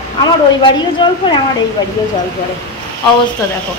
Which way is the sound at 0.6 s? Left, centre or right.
Centre.